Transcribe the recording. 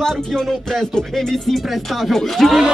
Claro que eu não presto, MC imprestável.